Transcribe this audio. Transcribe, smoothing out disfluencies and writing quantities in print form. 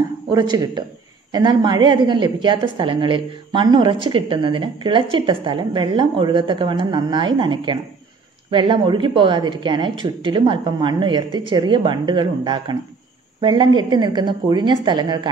ഉറച്ചു കിട്ടും. എന്നാൽ മഴയധികം ലഭിക്കാത്ത സ്ഥലങ്ങളിൽ മണ്ണ് ഉറച്ചു കിട്ടുന്നതിന് കിളച്ചിട്ട സ്ഥലം വെള്ളം ഒഴുകത്തക്കവണ്ണം നന്നായി നനയ്ക്കണം. വെള്ളം ഒഴുകിപ്പോകാതിരിക്കാനായി ചുറ്റിലും അല്പം മണ്ണുയർത്തി ചെറിയ ബണ്ടുകൾ ഉണ്ടാക്കണം. വെള്ളം കെട്ടി നിൽക്കുന്ന കുഴിഞ്ഞ സ്ഥലങ്ങൾ.